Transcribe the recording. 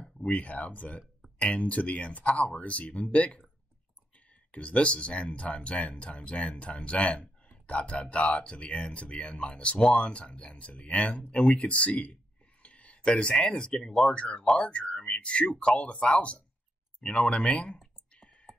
We have that n to the nth power is even bigger, because this is n times n times n times n, dot, dot, dot, to the n to the n minus 1 times n to the n. And we could see that as n is getting larger and larger, I mean, shoot, call it 1,000. You know what I mean?